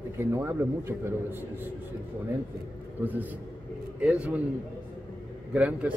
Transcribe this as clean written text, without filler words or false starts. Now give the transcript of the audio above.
Que no habla mucho, pero es imponente. Entonces, es un gran.